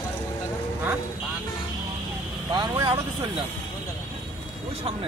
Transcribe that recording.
হ্যাঁ, পান ওই আড়তে চলে যান, ওই সামনে।